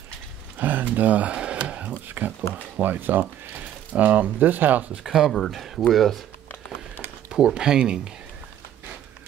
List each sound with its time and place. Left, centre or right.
0.6 s speech: right
2.0 s speech: right
5.0 s speech: centre
7.2 s speech: centre